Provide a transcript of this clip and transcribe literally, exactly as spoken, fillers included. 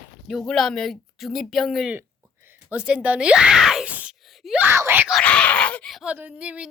욕을 하면 중이병을 없앤다는. 야! 이씨! 야, 왜 그래! 하느님이.